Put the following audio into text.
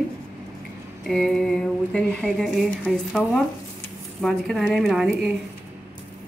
وتاني حاجة إيه هيتصور، بعد كده هنعمل عليه إيه.